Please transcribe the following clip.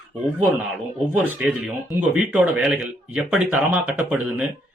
ஒவ்வொரு நாளும் ஒவ்வொரு ஸ்டேஜ்லயும் உங்க வீட்டோட வேலைகள் எப்படி தரமா கட்டப்படுதுன்னு.